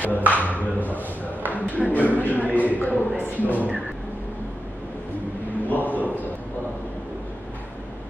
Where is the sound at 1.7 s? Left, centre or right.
Right.